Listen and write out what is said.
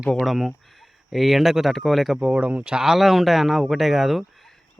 పోవడము, ఈ ఎండకు తట్టుకోలేకపోవడము చాలా ఉంటాయన్న, ఒకటే కాదు.